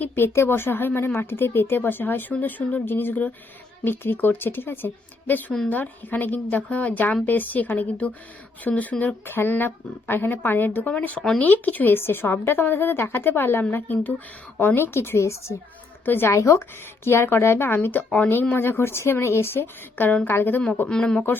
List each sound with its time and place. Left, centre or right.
0.3 s speech: left
14.8 s speech: left
16.0 s speech: left
16.3 s speech: left
20.8 s speech: centre